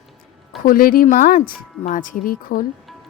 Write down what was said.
খোলেরই মাছ, মাছেরই খোল।